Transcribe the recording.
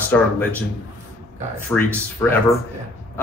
Star Legend freaks forever. Yeah.